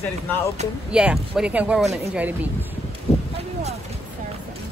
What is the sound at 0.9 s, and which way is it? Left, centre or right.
Speech, centre.